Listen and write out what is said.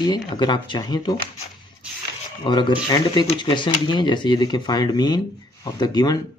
अगर आप चाहें तो। और अगर एंड पे कुछ क्वेश्चन दिए हैं, जैसे ये देखें find mean of the given।